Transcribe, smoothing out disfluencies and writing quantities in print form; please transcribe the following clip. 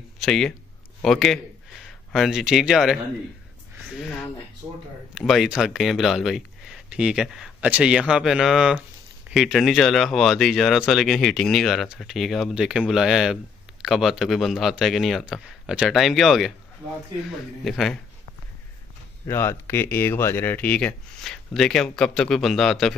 सही है, ओके। हाँ जी, ठीक जा रहा है। हाँ जी। भाई थक गए हैं बिलाल भाई, ठीक है। अच्छा, यहाँ पे ना हीटर नहीं चल रहा, हवा दे जा रहा था लेकिन हीटिंग नहीं कर रहा था, ठीक है। अब देखें, बुलाया है, कब आता है, कोई बंदा आता है कि नहीं आता। अच्छा, टाइम क्या हो गया? रात के 1 बज रहे हैं। दिखाएं, रात के 1 बज रहे हैं, ठीक है। तो देखें अब कब तक कोई बंदा आता है।